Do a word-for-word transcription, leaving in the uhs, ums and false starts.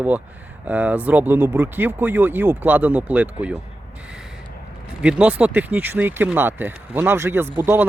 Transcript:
Е, зроблену бруківкою і обкладену плиткою. Відносно технічної кімнати, вона вже є збудована.